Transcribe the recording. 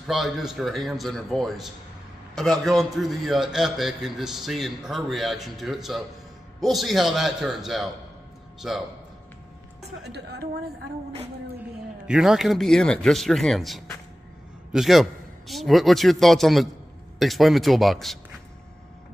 Probably just her hands and her voice about going through the Epic and just seeing her reaction to it. So we'll see how that turns out. So I don't want to literally be in it. You're not going to be in it. Just your hands. Just go. What's your thoughts on the, explain the toolbox.